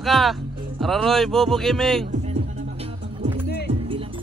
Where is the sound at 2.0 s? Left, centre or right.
Right.